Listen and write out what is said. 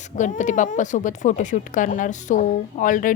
Ganpati बाप्पासोबत photoshoot करणार. So already.